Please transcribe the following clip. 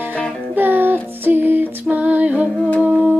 That it's my home.